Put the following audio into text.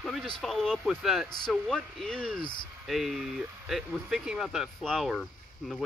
Let me just follow up with that. So what is with thinking about that flower and the way